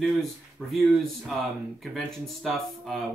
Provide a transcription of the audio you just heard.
News, reviews, convention stuff.